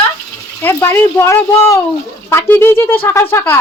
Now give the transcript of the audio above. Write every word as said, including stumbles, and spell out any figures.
এ বাড়ির বড় বউ পাঠিয়ে দিয়েছে তো সকাল সকাল।